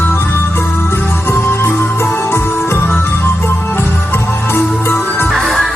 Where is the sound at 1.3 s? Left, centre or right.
Left.